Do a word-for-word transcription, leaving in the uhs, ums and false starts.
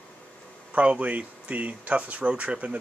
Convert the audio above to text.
Probably the toughest road trip in the